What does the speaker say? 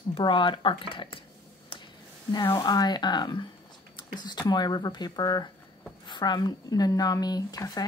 Broad Architect. Now this is Tomoe River paper from Nanami Cafe.